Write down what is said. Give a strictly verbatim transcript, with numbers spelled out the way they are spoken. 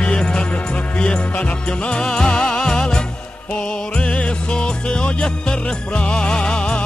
Fiesta, nuestra fiesta nacional, por eso se oye este refrán.